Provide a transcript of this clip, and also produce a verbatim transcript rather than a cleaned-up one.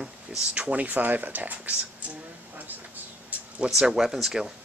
It's twenty-five attacks. Four, five, six. What's their weapon skill?